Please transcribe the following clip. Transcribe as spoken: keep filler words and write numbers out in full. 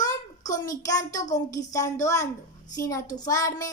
Con mi canto conquistando ando, sin atufarme.